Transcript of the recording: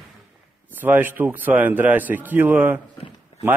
Zwei Stück, 32 Kilo.